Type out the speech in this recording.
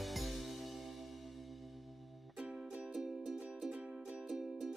(no speech)